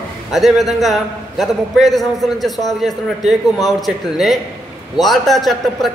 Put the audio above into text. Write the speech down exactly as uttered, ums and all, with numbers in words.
అదేవిధంగా గత ముప్పై ఐదు సంవత్సరాల నుంచి సాగు చేస్తున్న టేకు మామిడి చెట్లని వాల్టా చట్టం ప్రకారం.